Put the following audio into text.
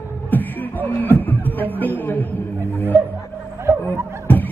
Acting มัน